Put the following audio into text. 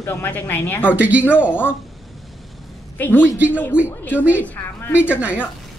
ออกมาจากไหนเนี่ย เอาจะยิงแล้วเหรอ ก็ อุ้ยยิงแล้วอุ้ยเจอมีด ช้ามาก มีดจากไหนอะ